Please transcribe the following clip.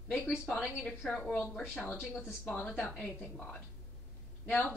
Make respawning in your current world more challenging with the Spawn Without Anything mod. Now